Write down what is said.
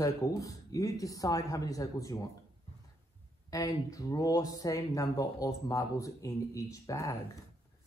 Circles, you decide how many circles you want and draw same number of marbles in each bag.